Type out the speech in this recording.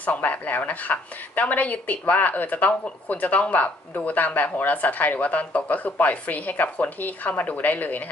2 แบบแล้วนะคะแต่ไม่ได้ยึดติดว่าจะต้องคุณจะต้องแบบดูตามแบบโหราศาสตร์ไทยหรือว่าตะวันตกก็คือปล่อยฟรีให้กับคนที่เข้ามาดูได้เลยนะคะ